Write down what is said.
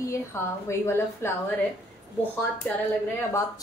ये हाँ वही वाला फ्लावर है, बहुत प्यारा लग रहा है। अब आप।